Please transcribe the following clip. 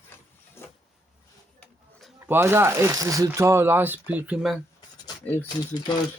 Bu arada Eksi Store Last Pikime Eksi Store.